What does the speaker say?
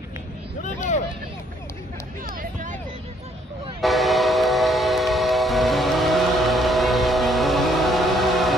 Get in there.